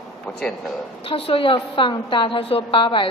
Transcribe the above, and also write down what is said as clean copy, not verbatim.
不见得。他说要放大，他说800。